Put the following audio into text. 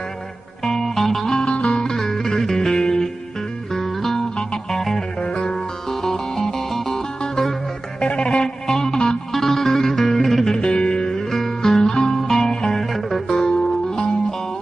(no speech)